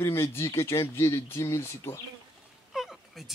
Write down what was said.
Il me dit que tu as un billet de 10 000 sur toi. Mais